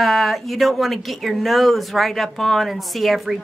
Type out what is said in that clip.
You don't want to get your nose right up on and see every